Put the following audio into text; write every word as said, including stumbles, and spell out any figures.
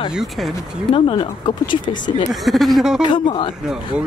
You can if you No, no, no. Go put your face in it. No. Come on. No.